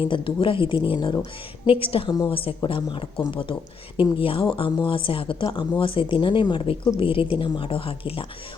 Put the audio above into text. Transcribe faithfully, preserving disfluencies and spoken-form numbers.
ದೂರ ಇದ್ದೀನಿ ಅನ್ನೋರು ನೆಕ್ಸ್ಟ್ ಅಮಾವಾಸ್ಯೆ ಕೂಡ ಮಾಡ್ಕೊಬೋದು. ನಿಮ್ಗೆ ಯಾವ ಅಮಾವಾಸ್ಯೆ ಆಗುತ್ತೋ ಅಮಾವಾಸ್ಯೆ ದಿನವೇ ಮಾಡಬೇಕು, ಬೇರೆ ದಿನ ಮಾಡೋ ಹಾಗಿಲ್ಲ.